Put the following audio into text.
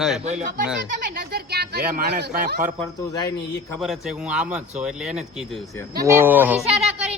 બોલો. ખબર છે તમે નજર ક્યાં કરી જે માણસ પાસે ફરફરતું જાય ને એ ખબર જ છે કે હું આમ જ છું, એટલે એને જ કીધું છે. તમે ઓહો. ઈશારા કરી.